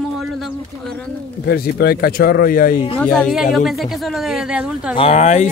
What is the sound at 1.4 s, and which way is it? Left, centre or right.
Speech, left.